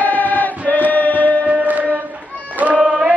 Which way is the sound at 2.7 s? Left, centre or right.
Right.